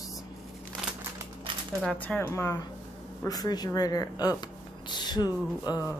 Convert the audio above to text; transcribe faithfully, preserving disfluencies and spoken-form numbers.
'Cause I turned my refrigerator up to uh,